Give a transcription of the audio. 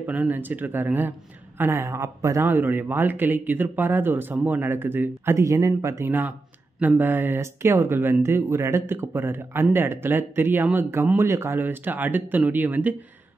பண்ணணும்னு நினச்சிட்டு இருக்காருங்க. ஆனால் அப்போ தான் அவருடைய வாழ்க்கையில எதிர்பாராத ஒரு சம்பவம் நடக்குது. அது என்னன்னு பார்த்தீங்கன்னா, நம்ம எஸ்கே அவர்கள் வந்து ஒரு இடத்துக்கு போகிறாரு. அந்த இடத்துல தெரியாமல் கம்முல காலை வச்சுட்டு அடுத்த நொடியை வந்து